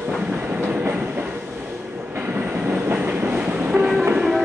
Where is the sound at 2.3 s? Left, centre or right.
Right.